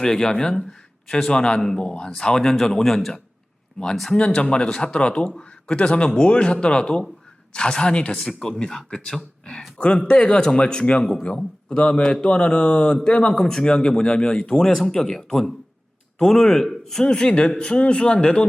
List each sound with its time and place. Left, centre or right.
0.0 s speech: centre
4.4 s a man's voice: centre
17.1 s a man's voice: centre